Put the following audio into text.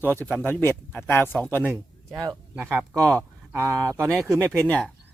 ตัว 13 31อัตรา2ต่อ1 เจ้า นะครับก็ ตอนนี้คือแม่เพนเนี่ย